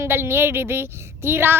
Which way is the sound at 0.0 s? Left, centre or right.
Right.